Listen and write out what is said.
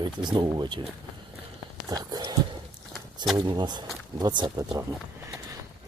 Знову ввечері. Так. Сьогодні у нас 20 травня.